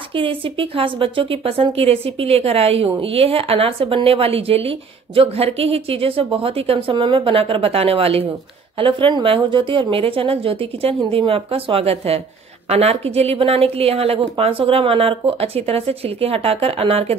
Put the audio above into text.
आज की रेसिपी खास बच्चों की पसंद की रेसिपी लेकर आई हूँ। ये है अनार से बनने वाली जेली, जो घर की ही चीजों से बहुत ही कम समय में बनाकर बताने वाली हूँ। हेलो फ्रेंड, मैं हूँ ज्योति और मेरे चैनल ज्योति किचन हिंदी में आपका स्वागत है। अनार की जेली बनाने के लिए यहाँ लगभग 500 ग्राम अनार को अच्छी तरह से छिलके हटाकर अनार के